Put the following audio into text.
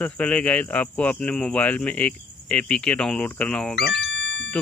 सबसे पहले गाइस आपको अपने मोबाइल में एक APK download करना होगा। तो।